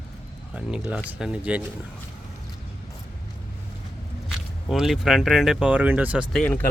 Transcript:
అన్ని గ్లాసులు అన్ని genuine. Only front రెండే పవర్ విండోస్ వస్తాయి, వెనకాల.